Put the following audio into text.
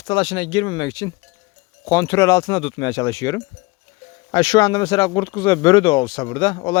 Dalaşına girmemek için kontrol altında tutmaya çalışıyorum. Ha, şu anda mesela kurt kuzu börü de olsa burada olay.